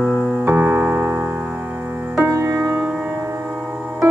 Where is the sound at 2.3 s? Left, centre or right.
Right.